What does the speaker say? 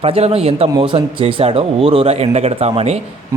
ప్రజలను ఎంత మోసం చేశాడో ఊరూరా ఎండగడతామని.